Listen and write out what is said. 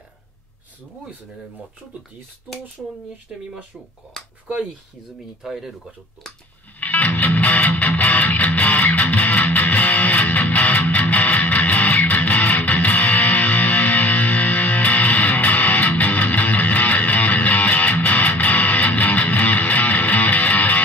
すごいですね。まあ、ちょっとディストーションにしてみましょうか。深い歪みに耐えれるか、ちょっと。